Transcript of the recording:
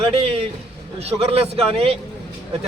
Already sugarless కానీ.